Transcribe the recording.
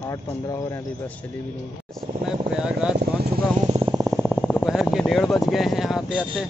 8:15 हो रहे हैं, अभी बस चली भी नहीं। मैं प्रयागराज पहुंच चुका हूं। दोपहर के 1:30 बज गए हैं यहाँ आते आते।